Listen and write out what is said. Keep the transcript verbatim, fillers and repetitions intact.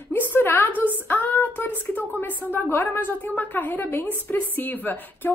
Misturados a atores que estão começando agora, mas já tem uma carreira bem expressiva, que é o